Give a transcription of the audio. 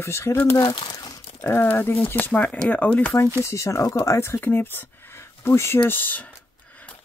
Verschillende dingetjes, maar ja, olifantjes, die zijn ook al uitgeknipt. Poesjes.